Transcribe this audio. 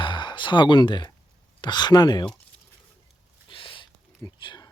4군데 딱 하나네요.